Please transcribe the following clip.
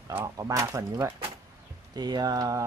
Đó, có 3 phần như vậy. Thì